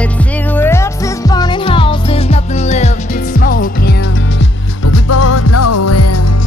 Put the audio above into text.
Cigarettes, this burning house, there's nothing left, it's smoking. But we both know it.